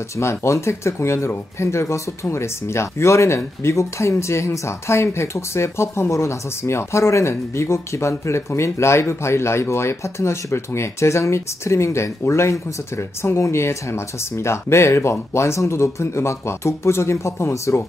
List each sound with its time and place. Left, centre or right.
0.1 s speech: left